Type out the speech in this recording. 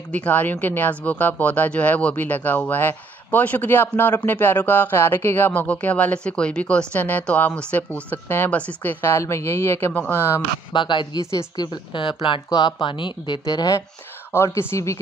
दिखा रही हूँ कि न्याज़बो का पौधा जो है वो भी लगा हुआ है। बहुत शुक्रिया, अपना और अपने प्यारों का ख्याल रखिएगा। मकों के हवाले से कोई भी क्वेश्चन है तो आप मुझसे पूछ सकते हैं। बस इसके ख्याल में यही है कि बाकायदगी से इसके प्लांट को आप पानी देते रहें और किसी भी।